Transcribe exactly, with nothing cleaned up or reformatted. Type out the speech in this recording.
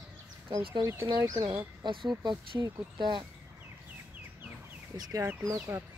कम से कम इतना इतना पशु पक्षी कुत्ता, इसके आत्मा को आप।